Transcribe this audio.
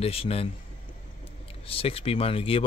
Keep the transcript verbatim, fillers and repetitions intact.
Conditioning, six speed manual gearbox.